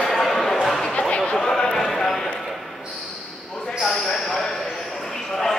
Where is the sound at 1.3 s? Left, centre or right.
Centre.